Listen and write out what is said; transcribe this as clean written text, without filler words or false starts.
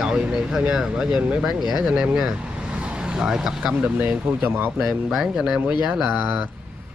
Rồi này thôi nha, bởi vì mới bán rẻ cho anh em nha. Rồi cặp câm đùm niền khu chò 1 này mình bán cho anh em với giá là